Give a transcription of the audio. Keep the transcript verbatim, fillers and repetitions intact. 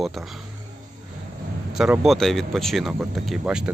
Це робота і відпочинок, от такий, бачите.